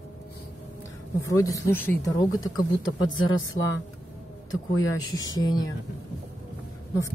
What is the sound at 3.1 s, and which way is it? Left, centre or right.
Speech, left.